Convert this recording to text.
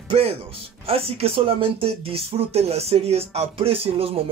pedos. Así que solamente disfruten las series, aprecien los momentos.